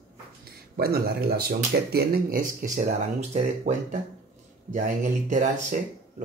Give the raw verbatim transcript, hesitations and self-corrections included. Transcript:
Bueno, la relación que tienen es que se darán ustedes cuenta ya en el literal C.